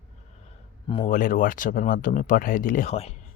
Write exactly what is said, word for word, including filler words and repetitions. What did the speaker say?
মোবাইলের হোয়াটসঅ্যাপের মাধ্যমে পাঠিয়ে দিলে হয়।